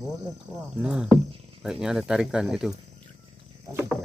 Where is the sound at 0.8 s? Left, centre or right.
Centre.